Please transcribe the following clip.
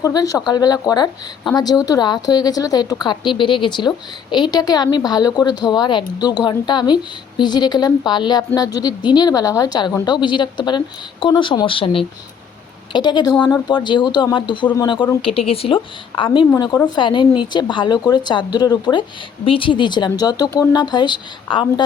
করবেন সকালবেলা করার। আমার যেহেতু রাত হয়ে গেছিলো তাই একটু খাটনি বেড়ে গেছিলো। এইটাকে আমি ভালো করে ধোয়ার 1-2 ঘন্টা আমি ভিজিয়ে রেখেলাম। পারলে আপনার যদি দিনের বেলা হয় 4 ঘন্টাও ভিজিয়ে রাখতে পারেন, কোনো সমস্যা নেই। এটাকে ধোয়ানোর পর যেহেতু আমার দুপুর মনে করুন কেটে গেছিলো, আমি মনে করুন ফ্যানের নিচে ভালো করে চাদরের উপরে বিছিয়ে দিয়েছিলাম যতক্ষণ না বেশ আমটা।